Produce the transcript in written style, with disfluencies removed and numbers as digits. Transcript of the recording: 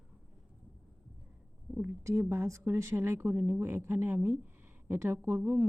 উল্টিয়ে ভাঁজ করে সেলাই করে নেব। এখানে আমি এটা করব।